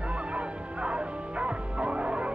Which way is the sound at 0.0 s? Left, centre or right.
Right.